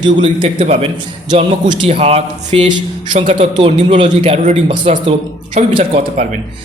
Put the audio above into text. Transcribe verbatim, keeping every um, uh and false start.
ভিডিওগুলো দেখতে পাবেন। জন্মকুষ্ঠী, হাত, ফেস, সংখ্যাতত্ত্ব, numerology, taro reading, বাস্তুশাস্ত্র সবই বিচার করতে পারবেন।